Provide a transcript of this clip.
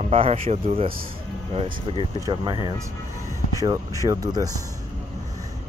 By her, she'll do this. All right, see if I get a picture of my hands. She'll do this.